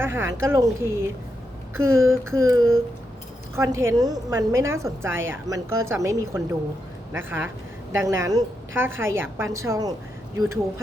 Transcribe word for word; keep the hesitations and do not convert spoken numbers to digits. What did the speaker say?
อาหารก็ลงที คือคือ คอนเทนต์มันไม่น่าสนใจอ่ะ มันก็จะไม่มีคนดูนะคะ ดังนั้นถ้าใครอยากปั้นช่อง YouTube.